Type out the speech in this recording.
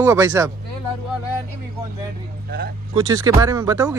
हुआ भाई साहब? कुछ इसके बारे में बताओगे?